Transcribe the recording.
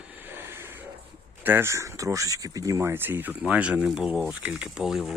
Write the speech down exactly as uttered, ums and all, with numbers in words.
Теж трошечки піднімається. Її тут майже не було, оскільки поливу.